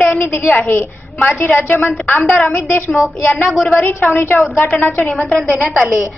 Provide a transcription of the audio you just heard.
यांनी दिली आहे. माजी राज्यमंत्री आमदार अमित देशमुख यांना गुरुवारी छावणीच्या उद्घाटनाचे निमंत्रण देण्यात आले.